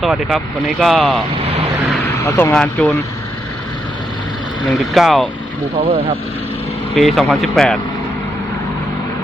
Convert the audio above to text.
สวัสดีครับ วันนี้ก็ มาส่งงานจูน 1.9 Blue Power ครับ ปี 2018